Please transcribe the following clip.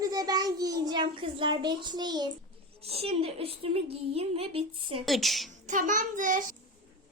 Bir de ben giyineceğim kızlar, bekleyin. Şimdi üstümü giyeyim ve bitsin. 3. Tamamdır.